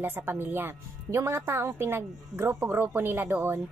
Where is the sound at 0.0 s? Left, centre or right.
Right.